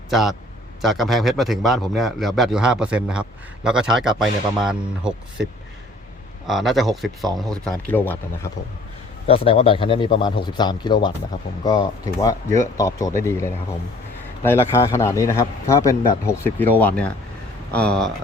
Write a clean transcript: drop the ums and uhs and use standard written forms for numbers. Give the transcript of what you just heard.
จากกำแพงเพชรมาถึงบ้านผมเนี่ยเหลือแบตอยู่ 5%นะครับ แล้วก็ชาร์จกลับไปเนี่ยประมาณ 60น่าจะ 62 63 กิโลวัตต์นะครับผม ก็แสดงว่าแบตคันนี้มีประมาณ 63 กิโลวัตต์นะครับผมก็ถือว่าเยอะตอบโจทย์ได้ดีเลยนะครับผม ในราคาขนาดนี้นะครับ ถ้าเป็นแบต 60 กิโลวัตต์เนี่ย